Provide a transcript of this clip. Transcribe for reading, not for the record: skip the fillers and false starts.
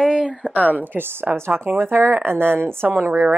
Because I was talking with her, and then someone rear